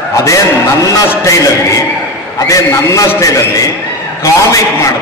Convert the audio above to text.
ಅದೇ ನನ್ನ ಸ್ಟೈಲಲ್ಲಿ ಕಾಮಿಕ್ ಮಾಡಿದೆ.